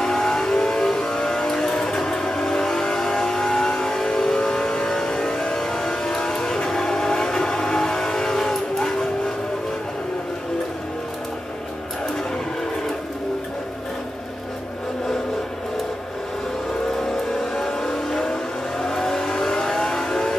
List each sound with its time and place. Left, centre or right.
0.0 s vehicle: centre
17.4 s vehicle: centre